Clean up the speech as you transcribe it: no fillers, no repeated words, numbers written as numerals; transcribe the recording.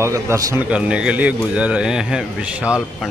दर्शन करने के लिए गुजर रहे हैं। विशाल।